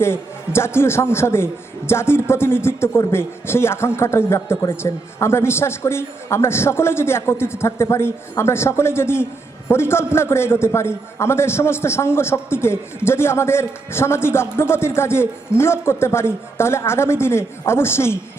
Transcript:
জাতীয় সংসদে জাতির প্রতিনিধিত্ব করবে সেই আকাঙ্ক্ষাটাই ব্যক্ত করেছেন। আমরা বিশ্বাস করি, আমরা সকলে যদি একত্রিত থাকতে পারি, আমরা সকলে যদি পরিকল্পনা করে এগোতে পারি, আমাদের সমস্ত সংঘ শক্তিকে যদি আমাদের সামাজিক অগ্রগতির কাজে নিয়োগ করতে পারি, তাহলে আগামী দিনে অবশ্যই।